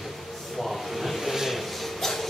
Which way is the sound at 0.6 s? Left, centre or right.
Centre.